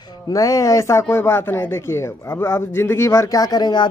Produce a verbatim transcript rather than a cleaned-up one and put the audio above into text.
नहीं, ऐसा कोई बात नहीं। देखिए अब अब जिंदगी भर क्या करेंगे।